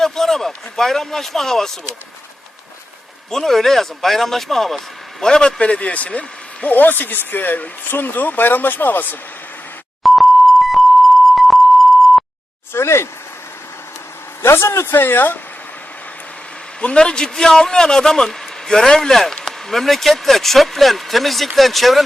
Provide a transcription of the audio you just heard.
Yapılana bak. Bu bayramlaşma havası bu. Bunu öyle yazın. Bayramlaşma havası. Boyabat Belediyesi'nin bu 18 köye sunduğu bayramlaşma havası. Söyleyin. Yazın lütfen ya. Bunları ciddiye almayan adamın görevle, memleketle, çöple, temizlikle, çevre.